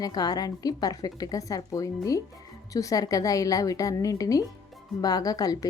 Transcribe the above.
కారానికి పర్ఫెక్ట్గా సరిపోయింది. చూసారు కదా, ఇలా వీటన్నింటిని బాగా కలిపి.